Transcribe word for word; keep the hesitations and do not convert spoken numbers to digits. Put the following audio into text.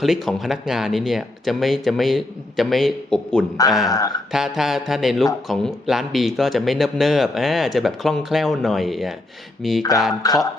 คลิกของพนักงานนี้เนี่ยจะไม่จะไม่จะไม่อบอุ่นอ่าถ้าถ้าถ้าในลุคของร้าน B ก็จะไม่เนิบเนิบอ่าจะแบบคล่องแคล่วหน่อยอ่ะมีการเคาะ